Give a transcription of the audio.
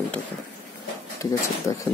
টাকা, ঠিক আছে। দেখেন।